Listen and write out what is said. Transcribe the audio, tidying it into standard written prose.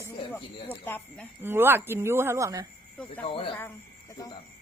ลวกตับนะ ลวกกินอยู่ ถ้าลวกนะ ลวกตับ บาง แล้วก็